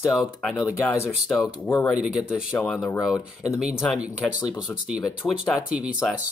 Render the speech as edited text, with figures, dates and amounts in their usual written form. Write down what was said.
Stoked. I know the guys are stoked. We're ready to get this show on the road. In the meantime, you can catch Sleepless with Steve at twitch.tv/